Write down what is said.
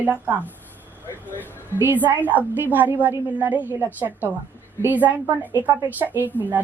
काम, डिझाईन अगदी भारी भारी मिळणार आहे, हे लक्षात ठेवा. डिझाईन पण एकापेक्षा एक मिळणार.